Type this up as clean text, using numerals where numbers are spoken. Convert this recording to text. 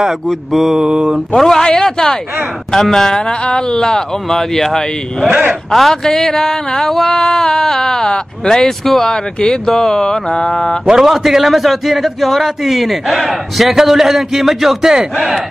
Gudboon. War waxay ila tahay ammaana Allah ummad yahay, aakhirana waa laysku arki doonaa. War wakhtiga lama socotiine, dadkii horaa tihiine, sheekadu 60kii ma joogtee.